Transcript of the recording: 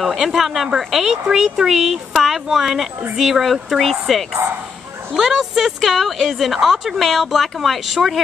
Impound number A3351036. Little Cisco is an altered male, black and white, short hair.